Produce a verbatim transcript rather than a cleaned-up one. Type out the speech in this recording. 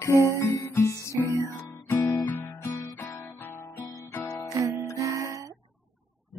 Is real, and that.